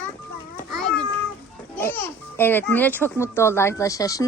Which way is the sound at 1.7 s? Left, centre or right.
Centre.